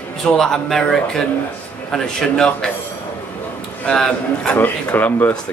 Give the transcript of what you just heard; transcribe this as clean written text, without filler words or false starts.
It's all that American kind of Chinook. Columbus, the